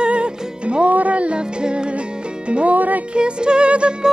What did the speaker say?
The more I loved her, the more I kissed her, the